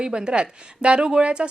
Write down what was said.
बंदरात दारुगोळ्याचा.